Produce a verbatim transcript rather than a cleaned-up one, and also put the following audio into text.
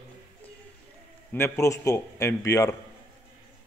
Не просто Ен Би Ар.